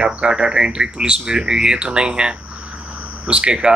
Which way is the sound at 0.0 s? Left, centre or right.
Right.